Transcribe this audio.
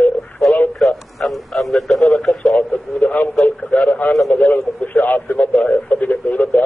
Falalka amni darrada ka socota guud ahaan dalka, gaar ahaana magaalada Muqdisho, caasimada ee fadhiga dowladda.